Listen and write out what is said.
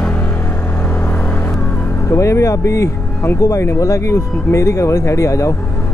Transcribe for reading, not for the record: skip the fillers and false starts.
तो भाई अभी अंकु भाई ने बोला कि उस मेरी घर वाली साइड ही आ जाओ।